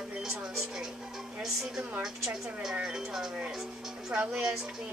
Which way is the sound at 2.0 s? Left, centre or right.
Centre.